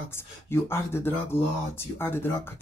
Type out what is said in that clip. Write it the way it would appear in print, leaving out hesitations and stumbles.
You are the drug lords, you are the drug.